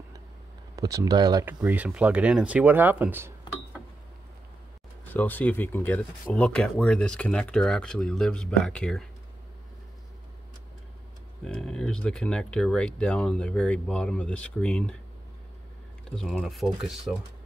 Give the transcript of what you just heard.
Put some dielectric grease and plug it in and see what happens. So see if you can get a look at where this connector actually lives back here. There's the connector right down on the very bottom of the screen. Doesn't want to focus though.